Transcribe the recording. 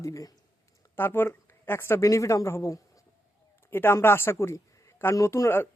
দিবে, তারপর extra benefit আমরা হব, এটা আমরা আশা করি। কারণ নতুন।